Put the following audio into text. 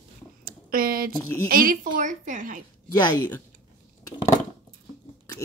It's 84 Fahrenheit. Yeah.